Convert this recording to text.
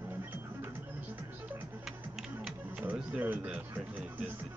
So I wish there was a person who just